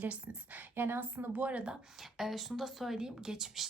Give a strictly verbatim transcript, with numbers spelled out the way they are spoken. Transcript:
Yani aslında bu arada e, şunu da söyleyeyim. Geçmiş.